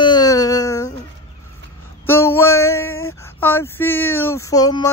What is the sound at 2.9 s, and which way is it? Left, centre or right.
Female singing, left.